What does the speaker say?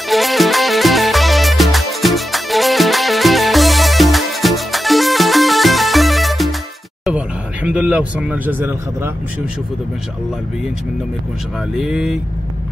Voilà، الحمد لله وصلنا للجزيرة الخضراء. نمشيو نشوفوا دابا ان شاء الله ال billet، نتمنى ما يكونش غالي.